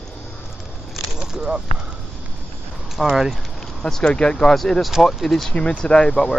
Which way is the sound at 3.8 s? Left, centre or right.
Centre.